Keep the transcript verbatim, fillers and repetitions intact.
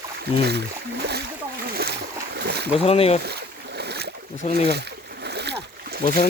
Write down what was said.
হুম, বছর নেই, বছর নেই, বছর।